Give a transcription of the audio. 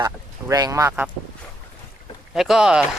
แรงมากครับ แล้วก็